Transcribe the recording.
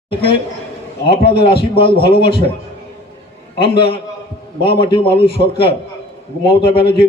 থেকে আপনাদের আশীর্বাদ ভালোবাসায় আমরা মা মাটি মানুষ সরকার মমতা ব্যানার্জির।